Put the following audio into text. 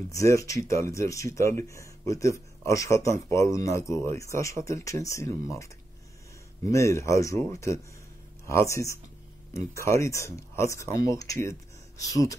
Ձեռ չի տալի, ձեռ չի տալի, որովհետև աշխատանք պարունակող է, իսկ աշխատել չեն սիրում մարդիկ։ Մեր հայ ժողովուրդը հացից, քարից հաց քամող չի, այդ սուտ։